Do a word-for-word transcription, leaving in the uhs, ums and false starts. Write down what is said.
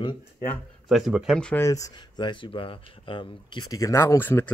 Ja, sei es über Chemtrails, sei es über ähm, giftige Nahrungsmittel.